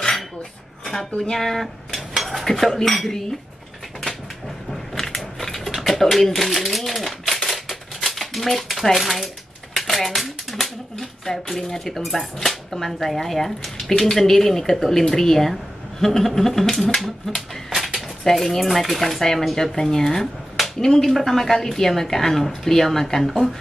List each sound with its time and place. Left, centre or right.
0.8 s speech: centre
2.0 s cutlery: centre
3.1 s speech: centre
4.6 s crushing: centre
5.7 s typewriter: centre
9.8 s speech: centre